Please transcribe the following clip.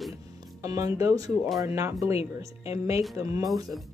Among those who are not believers, and make the most of